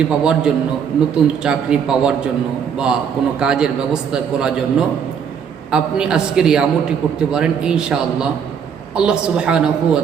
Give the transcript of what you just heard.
পাওয়ার জন্য, নতুন চাকরি পাওয়ার জন্য বা কোনো কাজের ব্যবস্থা করার জন্য আপনি আজকের এই আমলটি করতে পারেন ইনশাআল্লাহ। আল্লাহ সুবহানাহু ওয়া